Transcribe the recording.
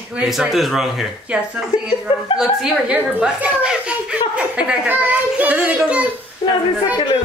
Hey, something's wrong here. Yeah, something is wrong. Look, see right here, her butt. Like that. La risa que le